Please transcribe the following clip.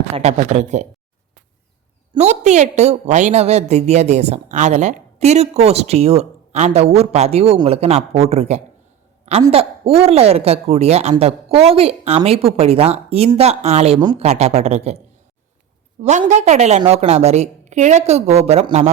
கட்டப்பட்டிருக்கு. 108 வைணவ திவ்ய தேசம். அதில் திருக்கோஷ்டியூர் அந்த ஊர் பதிவு உங்களுக்கு நான் போட்டிருக்கேன். அந்த ஊரில் இருக்கக்கூடிய அந்த கோவில் அமைப்புப்படி தான் இந்த ஆலயமும் கட்டப்பட்டிருக்கு. வங்கக்கடலை நோக்கின மாதிரி கிழக்கு கோபுரம் நம்ம